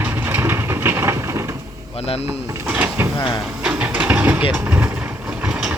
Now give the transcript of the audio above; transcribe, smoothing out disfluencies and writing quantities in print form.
วันนั้น 15 17